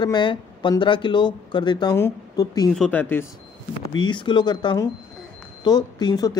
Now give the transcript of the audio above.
मैं 15 किलो कर देता हूँ तो 333, 20 किलो करता हूँ तो 300।